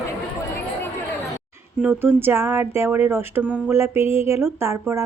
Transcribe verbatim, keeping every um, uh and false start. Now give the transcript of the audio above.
নতুন যা আর দেওরের অষ্টমঙ্গলা পেরিয়ে গেল, তারপর।